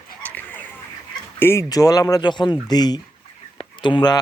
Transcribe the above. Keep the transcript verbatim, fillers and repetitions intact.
এই জল আমরা যখন দিই, তোমরা।